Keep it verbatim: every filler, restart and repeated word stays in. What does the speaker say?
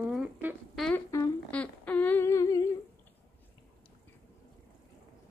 Mm, mm, mm, mm, mm.